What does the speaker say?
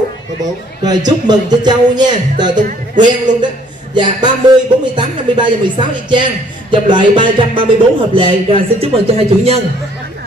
Có 4. Rồi chúc mừng cho Châu nha. Rồi tôi quen luôn đó. Dạ 30, 48, 53 và 16 y chang. Dòng loại 334 hợp lệ. Rồi xin chúc mừng cho hai chủ nhân.